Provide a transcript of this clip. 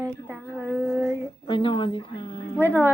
จังเลย ไปนอนดิคะ ไม่นอน